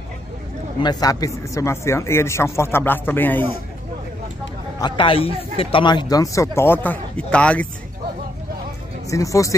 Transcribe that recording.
Começar a seu Marciano. Eu ia deixar um forte abraço também aí a Thaís, que tá me ajudando, seu Tota e Thales. Se não fosse